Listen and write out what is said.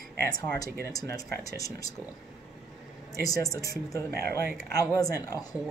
as hard to get into nurse practitioner school. It's just the truth of the matter. Like, I wasn't a